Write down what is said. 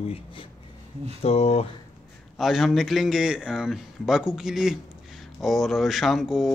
हुई। तो आज हम निकलेंगे बाकू के लिए और शाम को।